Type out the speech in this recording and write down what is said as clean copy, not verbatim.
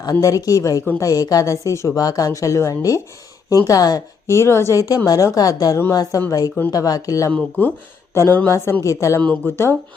అందరికీ వైకుంఠ ఏకాదశి శుభాకాంక్షలు అండి. ఇంకా ఈరోజైతే మరొక ధనుర్మాసం వైకుంఠ వాకిళ్ళ ముగ్గు, ధనుర్మాసం గీతల ముగ్గుతో.